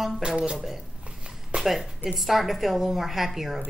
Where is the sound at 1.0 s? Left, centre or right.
Right.